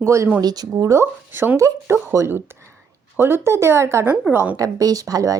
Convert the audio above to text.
গোলমরিচ গুঁড়ো, সঙ্গে একটু হলুদ। হলুদটা দেওয়ার কারণ রঙটা বেশ ভালো।